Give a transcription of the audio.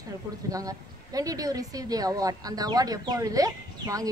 கொடுத்துருக்காங்க. When did you receive the award? அந்த award எப்பொழுது வாங்கி?